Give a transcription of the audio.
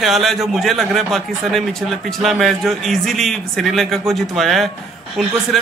ख्याल है, जो मुझे लग रहा है, पाकिस्तान ने पिछला मैच जो इजीली श्रीलंका को जितवाया है, उनको सिर्फ।